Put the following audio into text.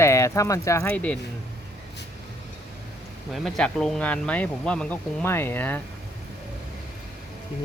แต่ถ้ามันจะให้เด่น เหมือนมาจากโรงงานไหมผมว่ามันก็คงไม่นะฮะ